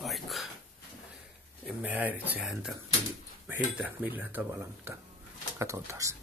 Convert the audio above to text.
Aikaa. Emme häiritse heitä millään tavalla, mutta katsotaan.